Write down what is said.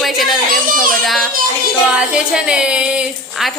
My channel. કેમ છો બધા? તો આજે છે ને 8.